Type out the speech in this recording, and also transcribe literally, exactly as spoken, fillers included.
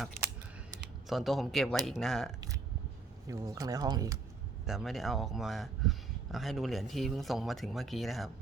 ส่วนตัวผมเก็บไว้อีกนะฮะ อยู่ข้างในห้องอีก แต่ไม่ได้เอาออกมา เอาให้ดูเหรียญที่เพิ่งส่งมาถึงเมื่อกี้นะครับ